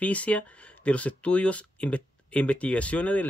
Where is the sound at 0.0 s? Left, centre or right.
Centre.